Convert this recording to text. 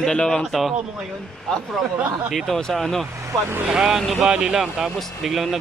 Dalawang to. Promo ngayon. Ah, promo ba? Dito sa ano, naka Nuvali lang. Tapos biglang